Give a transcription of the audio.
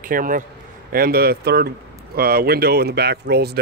Camera, and the third window in the back rolls down.